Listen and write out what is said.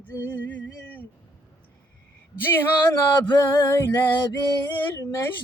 Cihana böyle bir.